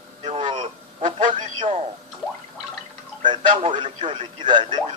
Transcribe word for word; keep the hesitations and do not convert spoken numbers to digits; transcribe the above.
Opposition, ntango élection eleki ya.